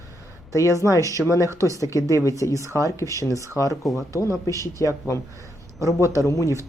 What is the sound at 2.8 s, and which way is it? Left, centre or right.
Speech, left.